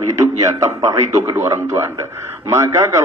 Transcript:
Hidupnya tanpa ridho kedua orang tua Anda. Maka kalau